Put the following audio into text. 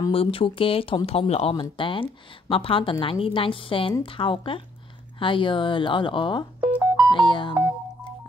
មើមឈូគេធំធំល្អមែនតើមួយផោនតំណាញ់នេះ 9 cent ថោកហើយល្អល្អហើយ។